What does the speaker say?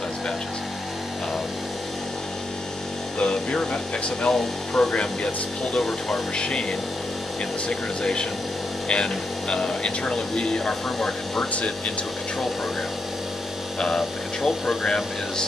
Batches. The BeerXML program gets pulled over to our machine in the synchronization, and internally our firmware converts it into a control program. The control program is